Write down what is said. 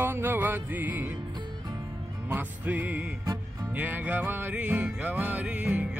Наводить мосты, не говори, говори.